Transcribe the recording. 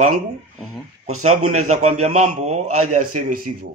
Wangu, kwa sababu naweza kwambia mambo aje aseme sivyo.